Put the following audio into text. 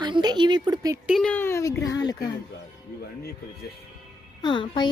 అంటే ఇవి ఇప్పుడు పెట్టిన విగ్రహాలు కాదు. ఇవన్నీ ప్రతిష్ఠ. పై.